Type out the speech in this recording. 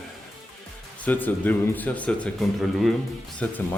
Все це дивимося, все це контролюємо, все це має.